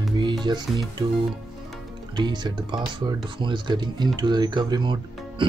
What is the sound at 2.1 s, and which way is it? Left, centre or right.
Speech, centre.